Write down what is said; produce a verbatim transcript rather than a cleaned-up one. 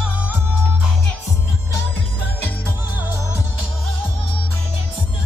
It's the